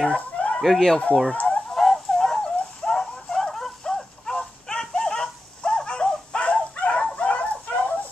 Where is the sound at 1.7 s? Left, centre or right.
Centre.